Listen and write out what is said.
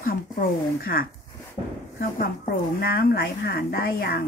ความโปร่งค่ะ เพื่อความโปร่งน้ำไหลผ่านได้อย่าง